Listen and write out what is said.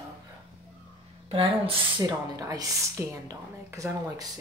But I don't sit on it, I stand on it, because I don't like sitting.